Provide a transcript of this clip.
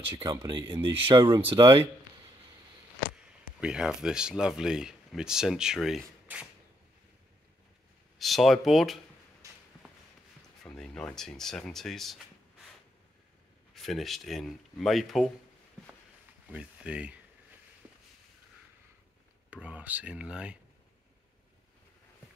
Company. In the showroom today, we have this lovely mid-century sideboard from the 1970s, finished in maple with the brass inlay.